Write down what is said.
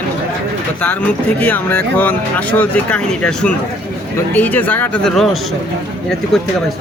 তো তার মুখ থেকেই আমরা এখন আসল যে কাহিনীটা শুনবো। তো এই যে জায়গাটাতে রহস্য, এটা তুই কোথা থেকে পাইছিস?